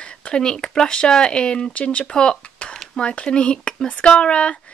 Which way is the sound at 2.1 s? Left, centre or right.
Left.